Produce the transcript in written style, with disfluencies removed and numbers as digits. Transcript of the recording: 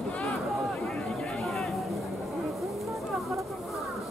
そんなにあからさま。